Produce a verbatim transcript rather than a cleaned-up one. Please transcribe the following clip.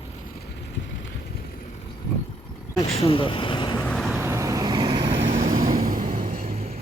অনেক সুন্দর।